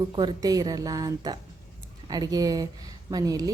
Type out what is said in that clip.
ಕೊರತೆ ಇರಲ್ಲ ಅಂತ ಅಡುಗೆ ಮನೆಯಲ್ಲಿ.